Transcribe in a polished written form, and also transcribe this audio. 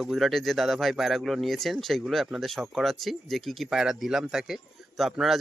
গুজরাটের যে দাদাভাই পায়রাগুলো নিয়েছেন সেইগুলো আপনাদের শখ করাচ্ছি যে কি কি পায়রা দিলাম তাকে। তো আপনারা।